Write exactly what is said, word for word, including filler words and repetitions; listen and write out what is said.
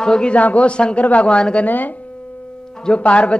तो की जाको शंकर भगवान कने जो पार्वती।